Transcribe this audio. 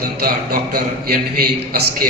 Doctor NV. Aski.